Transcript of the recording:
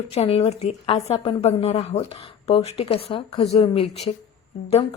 चॅनलवरती आज आपण बघणार आहोत पौष्टिक असा खजूर मिल्कशेक. एकदम.